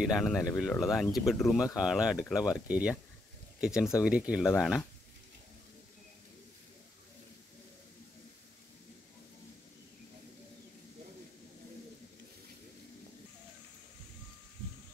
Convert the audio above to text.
വീടാണ് നിലവിലുള്ളത്. 5 bedroom, hall, അടുക്കള, work area, kitchen സൗകര്യമൊക്കെ ഉള്ളതാണ്.